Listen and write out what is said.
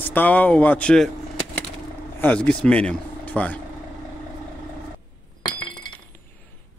Става, обаче аз ги сменям. Това е.